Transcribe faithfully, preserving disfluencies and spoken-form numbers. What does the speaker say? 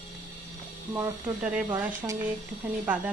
মটর ডালের বড়ার সঙ্গে একটুখানি বাদাম।